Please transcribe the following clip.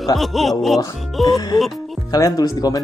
Ya Allah. Kalian tulis di komen.